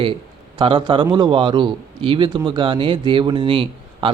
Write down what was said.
తరతరముల వారు ఈ విధముగానే దేవునిని.